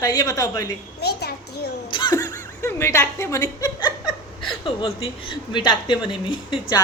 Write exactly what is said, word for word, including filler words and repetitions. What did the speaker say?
ये बताओ पहिले. मैं टाकती हूँ. मी टाकते म्हणे, बोलती मी टाकते म्हणे मी चहा.